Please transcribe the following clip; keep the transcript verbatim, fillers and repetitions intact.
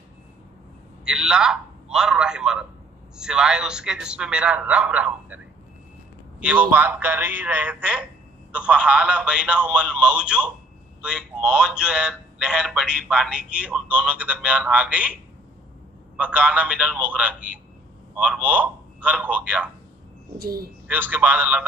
इल्ला मर रहिम रब्बी, सिवाय उसके जिसमें मेरा रब रहम करे। ये वो बात कर ही रहे थे तो फहाला बैनहुमल मौजू, तो एक मौज जो है लहर बड़ी पानी की उन दोनों के दरमियान आ गई, फकाना मिनल मुगरकीन, और वो गर्क हो गया। जी। फिर उसके बाद अल्लाह।